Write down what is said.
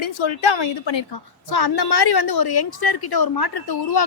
சொல்லிட்டு அவன் இது பண்ணியிருக்கான். ஸோ அந்த மாதிரி வந்து ஒரு யங்ஸ்டர் கிட்ட ஒரு மாற்றத்தை உருவாக்க.